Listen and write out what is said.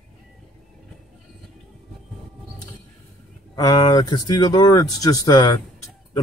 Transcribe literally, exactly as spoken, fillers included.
Uh, Castigador, it's just a, a